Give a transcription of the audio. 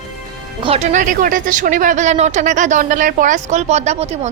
ঘটনাটি ঘটেছে শনিবার বেলা 9টা নাগাদ অন্ডালের পরাস্কল পদ্মাবতী।